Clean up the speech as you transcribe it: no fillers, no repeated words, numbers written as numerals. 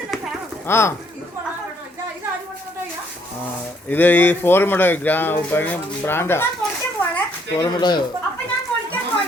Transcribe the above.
ആ, ഇത് ഈ ഫോർമുട ഭയങ്കര ബ്രാൻഡാ. ഫോർമുട. അപ്പൊ ഞാൻ പൊളിക്കാൻ.